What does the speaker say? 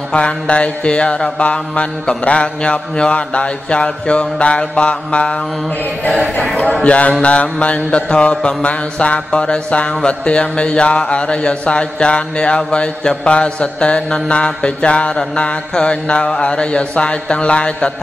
ផានដែលជារបស់មិនកម្រើកញាប់ញ័រដោយខ្យល់ព្យងដែលបក់មកយ៉ាងណាមិញតធោបមាសាបរិសង្វទាមយោអរិយសច្ចានិអវិជ្ជបសតេនណាពិចារណាឃើញនៅអរិយសច្ចទាំងឡាយត